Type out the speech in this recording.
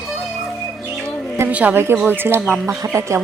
আমি সবাইকে বলছিলাম মাম্মা খাতা কেমন।